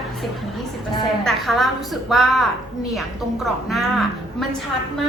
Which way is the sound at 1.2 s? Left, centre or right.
Centre.